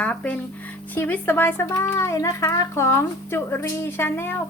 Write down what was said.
เป็นชีวิตสบายๆนะคะของจุรีชาแนล